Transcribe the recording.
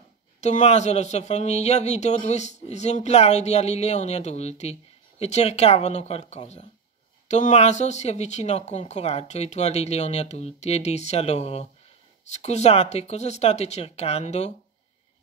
Tommaso e la sua famiglia videro due esemplari di alileoni adulti e cercavano qualcosa. Tommaso si avvicinò con coraggio ai due alileoni adulti e disse a loro: «Scusate, cosa state cercando?»